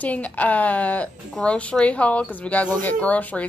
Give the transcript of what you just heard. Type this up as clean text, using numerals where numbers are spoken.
A grocery haul because we gotta go get groceries.